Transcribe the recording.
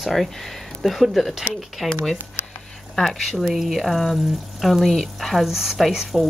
Sorry, the hood that the tank came with actually only has space for